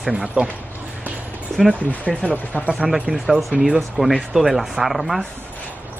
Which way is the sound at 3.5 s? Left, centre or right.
Centre.